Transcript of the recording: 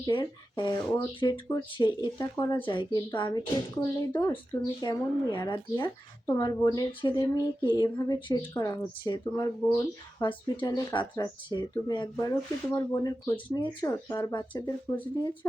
ও threat করছে, এটা করা যায়, কিন্তু আমি থ্রেট করলেই দোষ? তুমি কেমন মেয়ে আরাধিয়া? তোমার বোনের ছেলে মেয়েকে এভাবে থ্রেট করা হচ্ছে, তোমার বোন হসপিটালে কাতরাচ্ছে, তুমি একবারও কি তোমার বোনের খোঁজ নিয়েছো? তার বাচ্চাদের খোঁজ নিয়েছো?